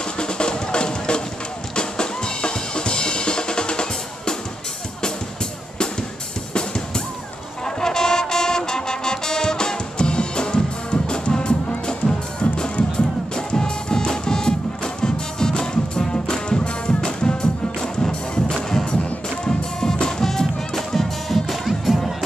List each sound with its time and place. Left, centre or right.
0.2 s music: left
1.8 s drum kit: left
7.6 s music: centre